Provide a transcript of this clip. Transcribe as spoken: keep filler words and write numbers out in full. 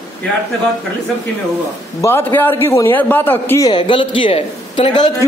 प्यार से बात कर ले, सब की में होगा। बात प्यार की कोनी यार, बात हक की है, गलत की है। तूने गलत क्यों?